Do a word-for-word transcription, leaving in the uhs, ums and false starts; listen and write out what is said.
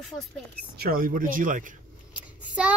Full space. Charlie, what did you like? So.